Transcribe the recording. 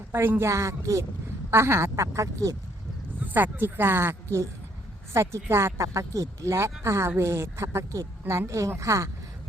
ปริญญากิจ ปหาตัพพกิจ สัจจิกากิจ สัจจิกาตัพพกิจ และภาเวทัพพกิจนั่นเองค่ะ